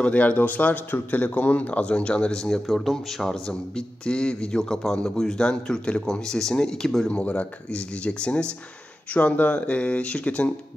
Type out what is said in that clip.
Merhaba değerli dostlar, Türk Telekom'un az önce analizini yapıyordum. Şarjım bitti, video kapandı. Bu yüzden Türk Telekom hissesini iki bölüm olarak izleyeceksiniz. Şu anda şirketin